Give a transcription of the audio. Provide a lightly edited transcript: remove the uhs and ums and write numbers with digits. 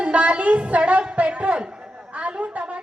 नाली, सड़क, पेट्रोल, आलू, टमाटर।